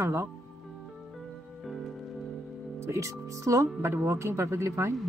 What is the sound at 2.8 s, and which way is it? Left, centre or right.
Speech, right.